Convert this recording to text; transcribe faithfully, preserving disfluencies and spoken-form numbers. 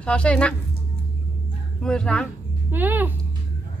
Sausnya enak. Mirang. Hmm.